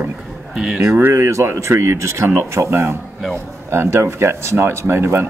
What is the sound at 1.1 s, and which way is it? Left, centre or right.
Speech, right.